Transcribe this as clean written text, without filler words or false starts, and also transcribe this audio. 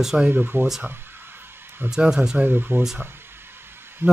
算一个波长，啊，这样才算一个波长。那。